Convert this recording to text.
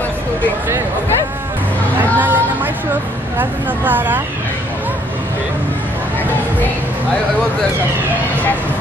عندنا لأنه ما يشوف لازم نظارة. I was.